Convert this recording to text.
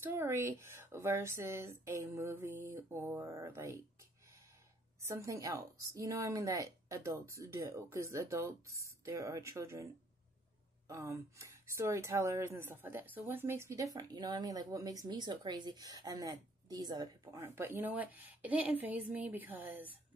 Story versus a movie or like something else, you know what I mean, that adults do, because adults, there are children storytellers and stuff like that. So what makes me different? You know what I mean? Like, what makes me so crazy and that these other people aren't? But you know what? It didn't faze me because